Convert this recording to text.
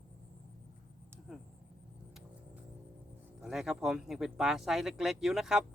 ตัวแรกครับผมยังเป็นปลาไซส์เล็ก ๆ อยู่นะครับ